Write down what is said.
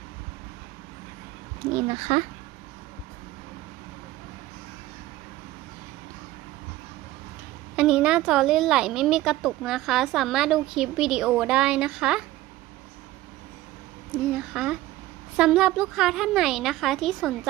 นี่นะคะ อันนี้หน้าจอลื่นไหลไม่มีกระตุกนะคะ สามารถดูคลิปวิดีโอได้นะคะ นี่นะคะ สำหรับลูกค้าท่านไหนนะคะที่สนใจ